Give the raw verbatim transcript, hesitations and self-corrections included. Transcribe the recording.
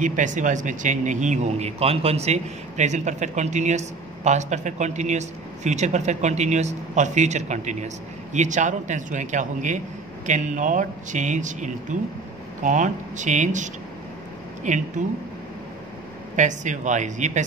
ये passive voice में change नहीं होंगे। कौन कौन से? Present perfect continuous, past perfect continuous, future perfect continuous और फ्यूचर कंटिन्यूस। ये चारों टेंस जो हैं क्या होंगे? Can not change into can't change into passive voice. ये।